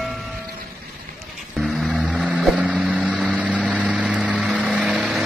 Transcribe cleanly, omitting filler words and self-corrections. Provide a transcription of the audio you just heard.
(no speech)